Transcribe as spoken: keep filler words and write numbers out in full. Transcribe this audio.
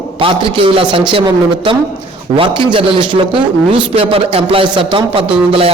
పాత్రికేయుల సంక్షేమం నిమిత్తం వర్కింగ్ జర్నలిస్టులకు news paper employees చట్టం పంతొమ్మిది వందల.